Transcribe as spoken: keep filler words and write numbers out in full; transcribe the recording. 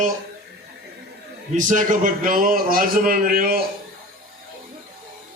Visakhapatnam, Rajahmundry.